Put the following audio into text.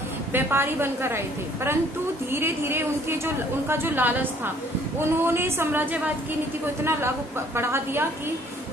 व्यापारी बनकर आए थे, परंतु धीरे धीरे उनका जो लालच था, उन्होंने साम्राज्यवाद की नीति को इतना लागू बढ़ा दिया कि।